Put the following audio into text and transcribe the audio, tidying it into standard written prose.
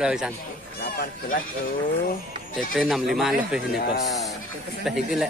Berapa? 18, bro. DP 65 lebih ini, bos. Teh iki lek.